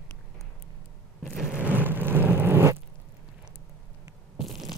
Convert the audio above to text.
(no speech)